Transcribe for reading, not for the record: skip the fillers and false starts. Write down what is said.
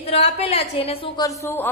ચિત્ર આપેલા છે, એને શું કરશું?